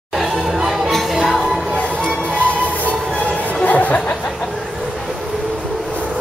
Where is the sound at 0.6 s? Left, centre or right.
Centre.